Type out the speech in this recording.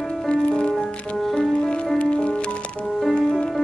(no speech)